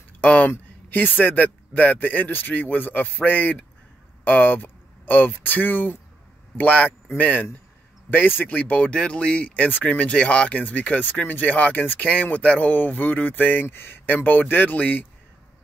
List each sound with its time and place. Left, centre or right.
0.2 s speech: left
9.7 s speech: left